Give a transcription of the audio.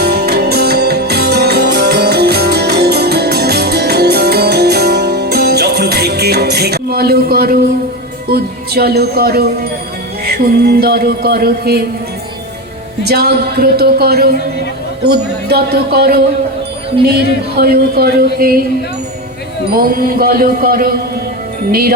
যখন থেকে মল করো, উজ্জ্বল করো, সুন্দর করো হে, জাগ্রত করো, উদ্যত করো, নির্ভয় করো হে, মঙ্গল করো।